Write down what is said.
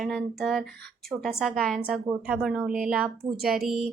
नंतर छोटासा गायांचा गोठा बनवलेला, पुजारी.